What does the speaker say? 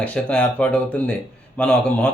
నక్షత్రం ఏర్పాటు అవుతుంది. మనం ఒక ముహూర్తం.